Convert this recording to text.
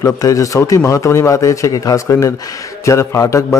ઉપલબ્ધ થઈ છે. સૌથી મહત્ત્વની વાત એ છે કે ખાસ કરીને જ્યારે ફાટક બંધ